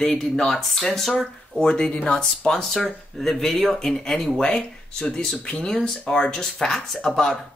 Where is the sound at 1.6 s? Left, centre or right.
Centre.